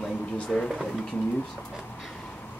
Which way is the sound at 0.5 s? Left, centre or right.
Centre.